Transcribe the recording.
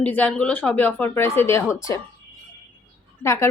ডিজাইনগুলো সবই অফার প্রাইসে দেওয়া হচ্ছে। ঢাকার।